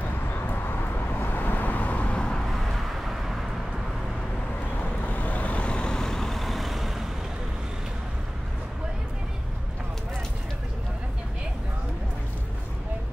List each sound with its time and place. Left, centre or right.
0.3 s vehicle: left; by 2.4 s centre
2.4 s vehicle: centre
4.7 s vehicle: left; by 7.1 s centre